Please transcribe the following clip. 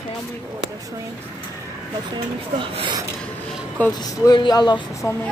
Family or their friends, no family stuff. Because it's literally, I lost so many.